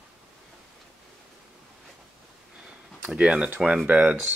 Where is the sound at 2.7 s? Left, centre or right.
Right.